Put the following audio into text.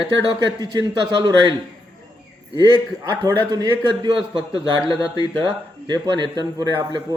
त्याच्या डोक्यात ती चिंता चालू राहील. एक आठवड्यातून एकच दिवस फक्त झाडलं जातं इथं, ते पण हे तनपुरे आपले.